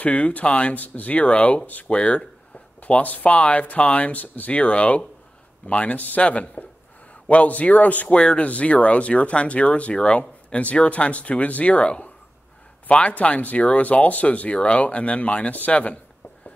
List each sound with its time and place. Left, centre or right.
0.0 s speech: left
2.8 s speech: left
4.5 s speech: left
6.2 s speech: left
8.1 s speech: left